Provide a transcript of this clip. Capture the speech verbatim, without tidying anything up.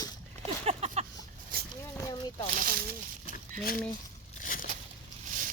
นี่มันยังมีต่อมาทางนี้นี่ มีมี